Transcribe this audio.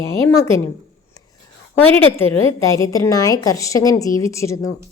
മകനും. ഒരിടത്തൊരു ദരിദ്രനായ കർഷകൻ ജീവിച്ചിരുന്നു.